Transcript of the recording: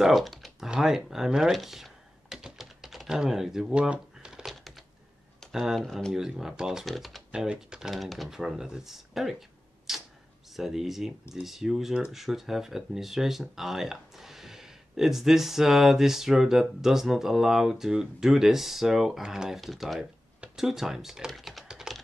So, hi, I'm Eric. I'm Eric Dubois, and I'm using my password Eric and confirm that it's Eric. It's that easy. This user should have administration. Ah, yeah. It's this distro that does not allow to do this, so I have to type 2 times Eric.